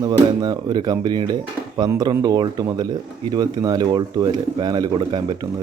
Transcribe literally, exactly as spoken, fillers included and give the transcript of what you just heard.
എന്ന് പറയുന്ന ഒരു കമ്പനിയുടെ പന്ത്രണ്ട് വോൾട്ട് മുതൽ ഇരുപത്തിനാല് വോൾട്ട് വരെ പാനൽ കൊടുക്കാൻ പറ്റുന്ന.